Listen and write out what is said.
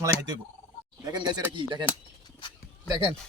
মালাই খাইতে হইব। দেখেন গাইস, এটা কি দেখেন, দেখেন।